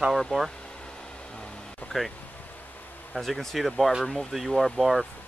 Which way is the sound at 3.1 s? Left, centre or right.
Centre.